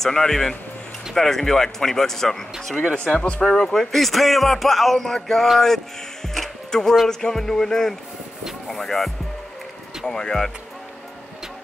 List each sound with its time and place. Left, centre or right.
0.0 s speech: centre
3.0 s speech: left
3.4 s speech: centre
6.2 s music: centre
7.1 s speech: centre